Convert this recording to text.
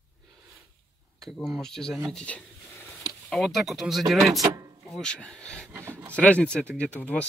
Как вы можете заметить. А вот так вот он задирается выше. С разницей это где-то в 2